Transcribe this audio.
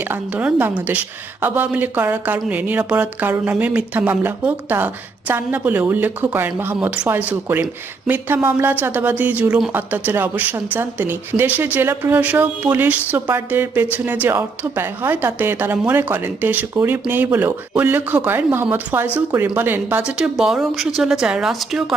আন্দোলন বাংলাদেশ। আওয়ামী লীগ করার কারণে নিরপরাধ কারো নামে মিথ্যা মামলা হোক তা চান না বলে উল্লেখ করেন মোহাম্মদ ফয়জুল করিম। মিথ্যা মামলা, চাঁদাবাজি, জুলুম, অত্যাচারের অবসান চান তিনি। দেশের জেলা প্রশাসক, পুলিশ সুপারদের পেছনে যে অর্থ ব্যয় হয় তাতে তারা মনে করেন দেশ গরিব নেই বলেও উল্লেখ করেন মোহাম্মদ ফয়জুল করিম। বলেন, বাজেটের বড় অংশ চলে যায় রাষ্ট্রীয়।